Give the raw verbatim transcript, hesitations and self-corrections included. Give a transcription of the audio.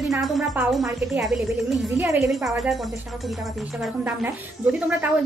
যদি না তোমরা পাও মার্কেটে অ্যাভেলেবেল, এগুলো ইজিলি অ্যাভেলেবেল পাওয়া যায়, পঞ্চাশ টাকা, কুড়ি টাকা, তিরিশ টাকা এরকম দাম নেয়। যদি তোমরা তাও।